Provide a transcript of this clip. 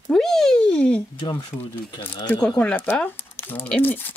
Oui. Gramshaw de Canard. Je crois qu'on l'a pas. Non, Et mais...